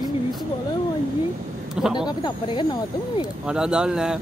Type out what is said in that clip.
මිනිස්සු බලනවා අයියේ. පොඩ්ඩක් අපි තප්පරයකට නවත්තමු මේක. මට අදාළ නෑ.